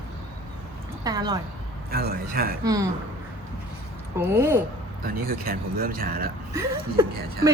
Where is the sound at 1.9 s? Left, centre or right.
Right.